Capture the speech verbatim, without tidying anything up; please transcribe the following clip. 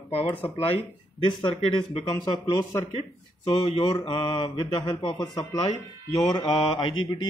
Power supply, this circuit is becomes a closed circuit. So your uh, with the help of a supply, your uh, I G B T.